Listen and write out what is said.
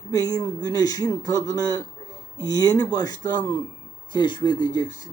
Ekmeğin, güneşin tadını yeni baştan keşfedeceksin.